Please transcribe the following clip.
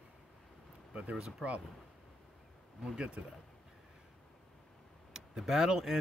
But there was a problem. We'll get to that. The battle